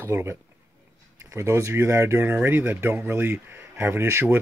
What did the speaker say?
A little bit. For those of you that are doing it already that don't really have an issue with